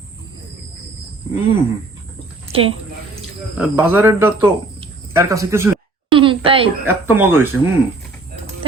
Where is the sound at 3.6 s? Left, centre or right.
Centre.